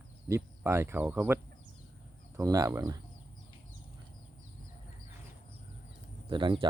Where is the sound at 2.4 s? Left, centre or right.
Centre.